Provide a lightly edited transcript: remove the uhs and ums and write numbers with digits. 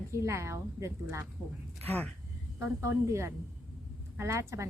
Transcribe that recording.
ที่แล้วเดือนตุลาคม ค่ะ ต้นเดือน พระราชบัญ